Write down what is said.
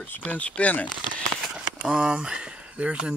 It's been spinning. There's a